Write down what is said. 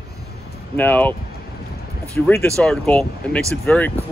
Now, if you read this article, it makes it very